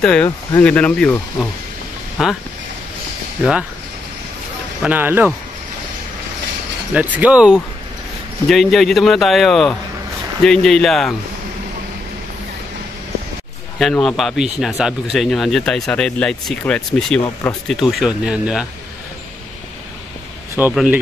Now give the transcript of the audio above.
Ito eh, oh. Ang ganda ng view. Oh. Ha? Di ba? Panalo. Let's go! Enjoy, enjoy. Dito muna tayo. Enjoy, enjoy lang. Yan mga papi, sinasabi ko sa inyo, nandiyan tayo sa Red Light Secrets Museum of Prostitution. Yan, di ba? Sobrang